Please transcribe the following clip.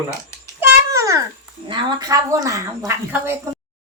না, আমার খাবো না, আমি ভাত খাবো এখন।